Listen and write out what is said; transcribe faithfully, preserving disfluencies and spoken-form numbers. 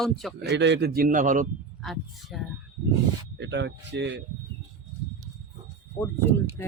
Chocolate. এটা হচ্ছে জিন্না ভারত। আচ্ছা। এটা হচ্ছে অর্জুন।